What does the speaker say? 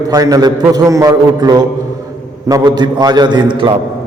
ফাইনালে প্রথমবার উঠল নবদ্বীপ আজাদ হিন্দ ক্লাব।